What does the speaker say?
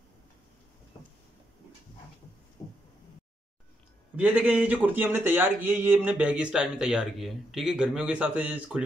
ये देखें, ये जो कुर्ती हमने तैयार की है ये हमने बैगी स्टाइल में तैयार की है, ठीक है। गर्मियों के हिसाब से ये खुली।